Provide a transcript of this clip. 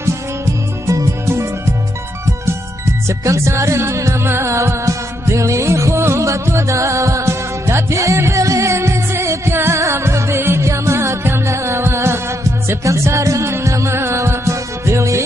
چ بکەم چارم نەماوە، دڵی خۆم بە تۆ داوە، دا پێم بڵێ من چ بکەم ڕووبکەمەکەم لاوە. چ بکەم چارم نەماوە، دڵی.